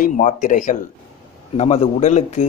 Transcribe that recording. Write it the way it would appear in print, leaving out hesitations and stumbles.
மாத்திரைகள் நமது உடலுக்கு.